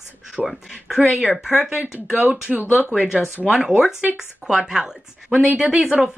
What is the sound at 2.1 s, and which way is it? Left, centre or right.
Speech, right.